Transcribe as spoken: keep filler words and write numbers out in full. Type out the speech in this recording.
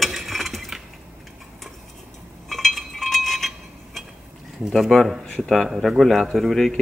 Dabar šitą reguliatorių reikia.